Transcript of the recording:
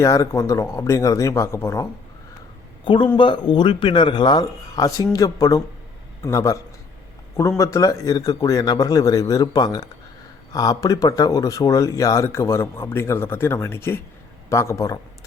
யாருக்கு வந்துடும் அப்படிங்கிறதையும் பார்க்க போகிறோம். குடும்ப உறுப்பினர்களால் அசிங்கப்படும் நபர், குடும்பத்தில் இருக்கக்கூடிய நபர்கள் இவரை வெறுப்பாங்க. அப்படிப்பட்ட ஒரு சூழல் யாருக்கு வரும் அப்படிங்கிறத பற்றி நம்ம இன்றைக்கி பார்க்க போகிறோம்.